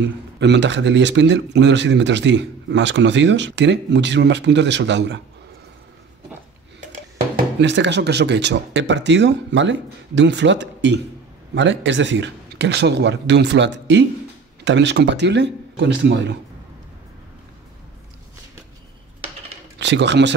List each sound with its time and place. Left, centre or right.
0.0 s speech: right
7.3 s speech: right
19.8 s speech: right